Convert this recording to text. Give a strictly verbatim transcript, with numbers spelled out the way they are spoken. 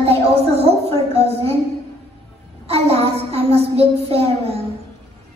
I also hope for, cousin. Alas, I must bid farewell.